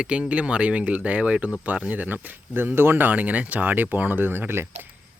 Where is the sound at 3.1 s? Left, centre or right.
Right.